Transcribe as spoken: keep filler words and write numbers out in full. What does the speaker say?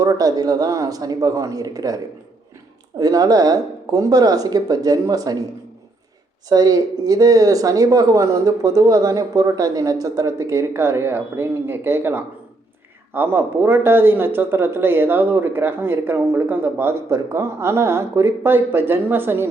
பூரட்டாதியில் தான் சனி பகவான் இருக்கிறாரு. இதனால் கும்பராசிக்கு இப்போ ஜென்ம சனி. சரி, இது சனி பகவான் வந்து பொதுவாக தானே பூரட்டாதி நட்சத்திரத்துக்கு இருக்கார் அப்படின்னு நீங்கள் கேட்கலாம். ஆமாம், பூரட்டாதி நட்சத்திரத்தில் ஏதாவது ஒரு கிரகம் இருக்கிறவங்களுக்கு அந்த பாதிப்பு இருக்கும். ஆனால் குறிப்பாக இப்போ ஜென்ம சனி.